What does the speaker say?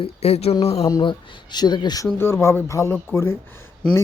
এর জন্য আমরা সেটাকে সুন্দরভাবে ভালো করে।